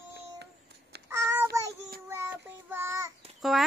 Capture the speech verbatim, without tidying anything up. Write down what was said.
Cô.